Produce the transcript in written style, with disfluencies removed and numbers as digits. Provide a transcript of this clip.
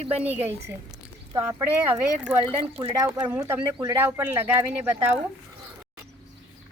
બની ગઈ છે. તો આપણે હવે ગોલ્ડન કુલડા ઉપર, હું તમને કુલડા ઉપર લગાવીને બતાવું.